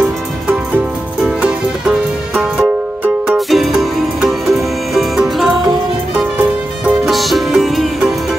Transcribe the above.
Glow machine.